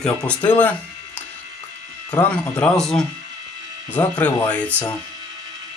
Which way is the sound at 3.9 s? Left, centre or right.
Left.